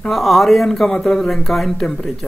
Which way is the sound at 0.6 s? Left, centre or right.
Centre.